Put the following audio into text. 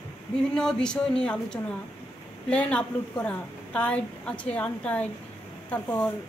বিভিন্ন বিষয় নিয়ে আলোচনা, প্ল্যান আপলোড করা, টাইড আছে, আনটাইড, তারপর।